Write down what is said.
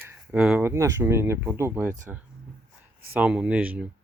Одне, що мені не подобається, саму нижню.